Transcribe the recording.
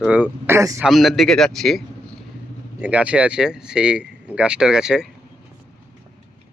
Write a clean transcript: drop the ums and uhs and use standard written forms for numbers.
তো সামনের দিকে যাচ্ছি, গাছে আছে সেই গাছটার কাছে।